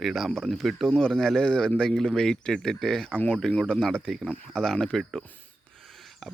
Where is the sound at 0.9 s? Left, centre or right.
Centre.